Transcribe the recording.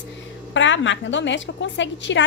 Pra máquina doméstica, consegue tirar.